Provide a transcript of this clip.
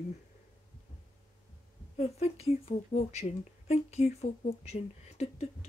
Thank you for watching. Thank you for watching.